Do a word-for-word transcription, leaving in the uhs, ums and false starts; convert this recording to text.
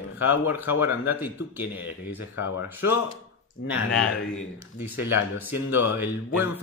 Howard, Howard, andate, ¿y tú quién eres? Le dice Howard. Yo, nadie. Nadie. Dice Lalo, siendo el buen